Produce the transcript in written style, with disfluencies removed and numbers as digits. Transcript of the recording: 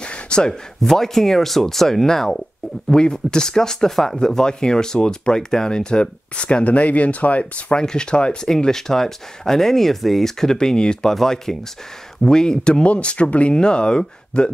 So, Viking era swords. So now, we've discussed the fact that Viking era swords break down into Scandinavian types, Frankish types, English types, and any of these could have been used by Vikings. We demonstrably know that